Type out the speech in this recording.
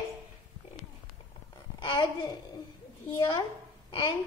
Add here and.